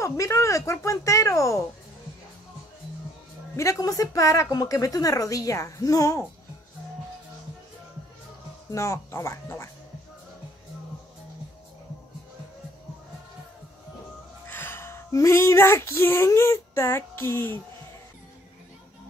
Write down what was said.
Míralo de cuerpo entero. Mira cómo se para, como que mete una rodilla. No. No, no va, no va. Mira quién está aquí.